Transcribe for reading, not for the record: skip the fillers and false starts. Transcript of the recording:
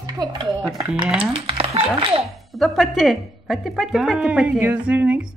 Pati. Bakayım. Pati. Bu da Pati. Pati pati pati pati. Gözleri ne güzel.